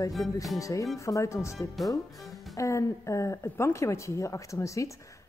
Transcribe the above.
Bij het Limburgs Museum vanuit ons depot. En het bankje wat je hier achter me ziet,